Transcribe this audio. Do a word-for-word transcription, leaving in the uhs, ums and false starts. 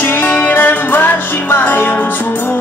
Cine-mi și mai îmi.